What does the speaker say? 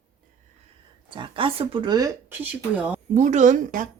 자, 가스불을 켜시고요. 물은 약